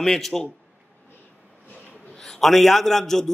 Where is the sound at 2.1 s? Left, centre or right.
Centre.